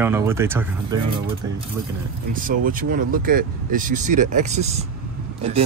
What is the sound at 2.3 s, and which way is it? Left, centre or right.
Speech, right.